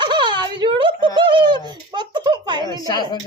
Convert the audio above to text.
అవి చూడు మొత్తం పైన. శాసనం.